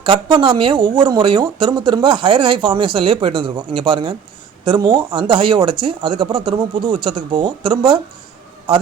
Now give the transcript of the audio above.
Cut பண்ணாமையே ஒவ்வொரு முறையும் திரும்ப திரும்ப ஹையர் ஹை ஃபார்மேஷன்லேயே போயிட்டு வந்திருக்கோம். இங்கே பாருங்கள், திரும்பவும் அந்த ஹையை உடச்சி அதுக்கப்புறம் திரும்ப புது உச்சத்துக்கு போவோம். திரும்ப.